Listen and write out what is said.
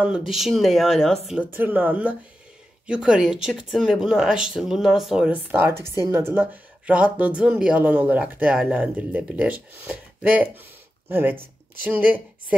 Dişinle yani aslında tırnağınla yukarıya çıktın ve bunu açtın. Bundan sonrası da artık senin adına rahatladığın bir alan olarak değerlendirilebilir. Ve evet, şimdi.